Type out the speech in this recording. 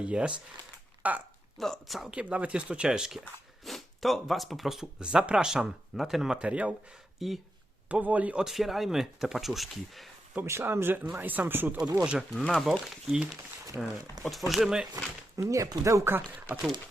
Jest. A no całkiem nawet jest to ciężkie. To Was po prostu zapraszam na ten materiał i powoli otwierajmy te paczuszki. Pomyślałem, że na sam przód odłożę na bok i otworzymy nie pudełka, a tą